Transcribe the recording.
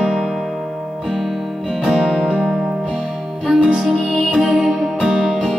당신이 늘.